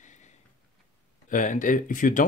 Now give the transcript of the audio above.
And if you don't